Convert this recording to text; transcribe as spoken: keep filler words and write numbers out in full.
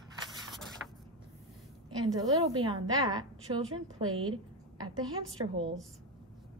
And a little beyond that, children played at the hamster holes.